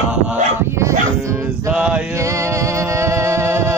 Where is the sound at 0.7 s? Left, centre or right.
Right.